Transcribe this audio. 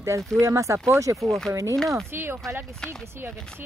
¿Tuviera más apoyo el fútbol femenino? Sí, ojalá que sí, que siga creciendo.